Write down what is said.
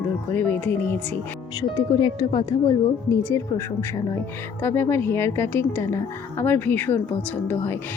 করে বেঁধে নিয়েছি। সত্যি করে একটা কথা বলবো, নিজের প্রশংসা নয়, তবে আমার হেয়ার কাটিংটা না আমার ভীষণ পছন্দ হয়।